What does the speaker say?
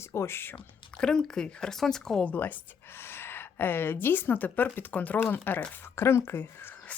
Ось що. Кринки, Херсонська область. Дійсно тепер під контролем РФ. Кринки.